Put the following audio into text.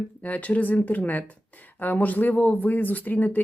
Через інтернет. Можливо, ви зустрінете.